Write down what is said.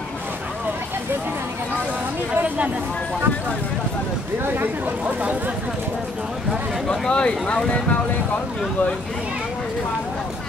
Ơi, mau lên, mau lên, có nhiều người.